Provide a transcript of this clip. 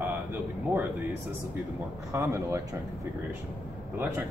There'll be more of these. This will be the more common electron configuration. The electron